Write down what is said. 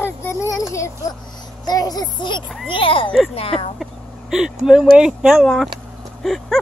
I've been in here for 36 years now. Been waiting that long.